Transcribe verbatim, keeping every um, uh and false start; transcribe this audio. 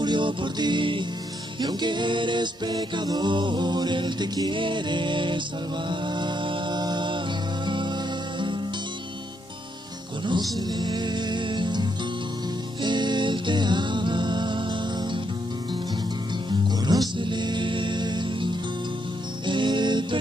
Murió por ti, y aunque eres pecador, Él te quiere salvar. Conócele, Él te ama. Conócele, Él.